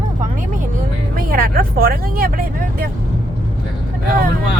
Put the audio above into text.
ฝั่งนี้ไม่เห็นไม่ขนาดรถฟอร์ดก็เงียบไปเลยเห็นไหมแป๊บเดียว แต่เอาเป็นว่า